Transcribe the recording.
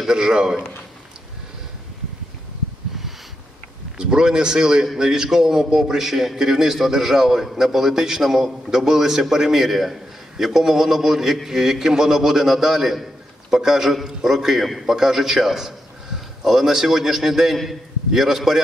Держави. Збройні сили на військовому поприщі, керівництво держави на політичному добилися перемир'я, яким воно буде надалі, покажуть роки, покаже час. Але на сьогоднішній день є розпорядження.